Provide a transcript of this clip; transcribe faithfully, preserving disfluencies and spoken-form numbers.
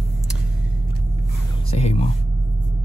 Say hey, Mom.